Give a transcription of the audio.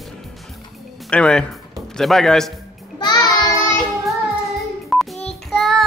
Anyway, say bye, guys. Bye.